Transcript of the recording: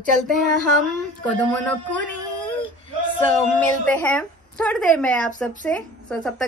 चलते हैं हम कोदोमोनो कुनी। सो मिलते हैं थोड़ी देर में आप सबसे। सो तब तक।